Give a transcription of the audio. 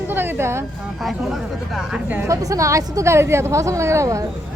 তো না এটা সব না আইসো তো গাড়ি দিয়া তো ফসল লাগে আবার।